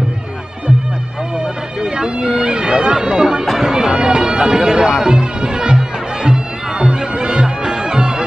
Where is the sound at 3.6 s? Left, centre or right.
Centre.